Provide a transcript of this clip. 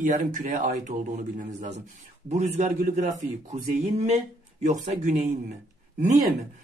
Yarım küreye ait olduğunu bilmemiz lazım. Bu rüzgar gülü grafiği kuzeyin mi yoksa güneyin mi? Niye mi?